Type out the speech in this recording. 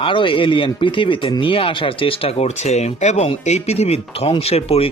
আরো এলিয়েন পৃথিবীতে নিয়ে আসার চেষ্টা করছে এবং এই পৃথিবীর ধ্বংসের।